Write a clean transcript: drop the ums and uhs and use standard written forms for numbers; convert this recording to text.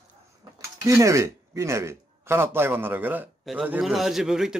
Bir nevi, bir nevi. Kanatlı hayvanlara göre. öyle Evet, bunların diyebiliriz. ayrıca böbrek de